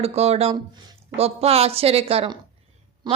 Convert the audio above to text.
కాపాడుకోవడం గొప్ప ఆశ్చర్యకరం.